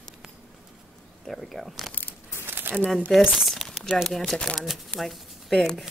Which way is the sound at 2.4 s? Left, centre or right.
Right.